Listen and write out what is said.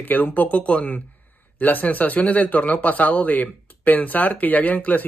Quedó un poco con las sensaciones del torneo pasado de pensar que ya habían clasificado.